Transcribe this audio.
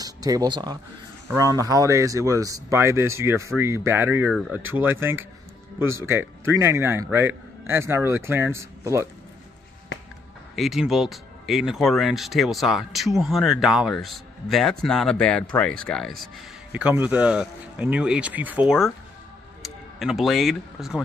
Table saw. Around the holidays, it was buy this, you get a free battery or a tool, I think. It was, okay, $3.99, right? That's not really clearance, but look. 18 volt, 8¼ inch table saw, $200. That's not a bad price, guys. It comes with a new HP4 and a blade.